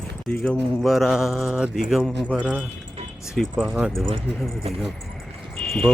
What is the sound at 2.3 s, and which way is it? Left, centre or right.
Speech, centre.